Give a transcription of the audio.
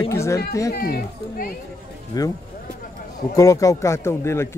Se quiser, ele tem aqui. Viu? Vou colocar o cartão dele aqui.